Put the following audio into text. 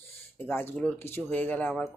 এই গাছগুলোর কিছু হয়ে গেলে আমার।